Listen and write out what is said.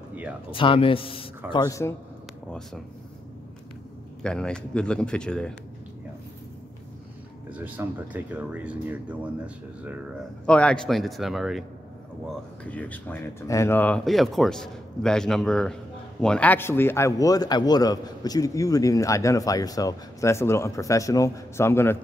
Yeah. Okay. Thomas Carson. Awesome. Got a nice, good looking picture there. Yeah. Is there some particular reason you're doing this? Is there? Oh, I explained it to them already. Well, could you explain it to me? And yeah, of course. Badge number 1. Actually, I would have, but you wouldn't even identify yourself, so that's a little unprofessional. So I'm gonna